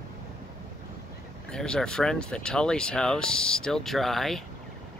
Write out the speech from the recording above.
There's our friends, the Tully's house, still dry.